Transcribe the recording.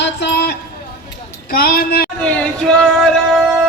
कानेश्वर.